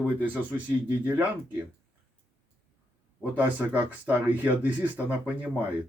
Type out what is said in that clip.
Дивитися сусідні ділянки. Вот Ася, как старый геодезист, она понимает.